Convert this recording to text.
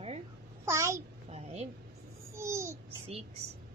5, 5, 6, 6,